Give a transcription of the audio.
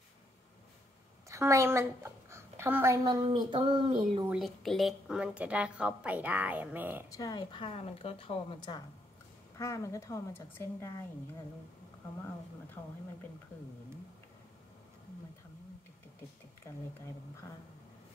ทำไมมันต้องมีรูเล็กๆ มันจะได้เข้าไปได้อะแม่ ใช่ผ้ามันก็ทอมาจากเส้นได้อย่างนี้แหละลูกเขามาเอามาทอให้มันเป็นผืน มาทำให้มันติดติดติดติดกันเลยกลายเป็นผ้า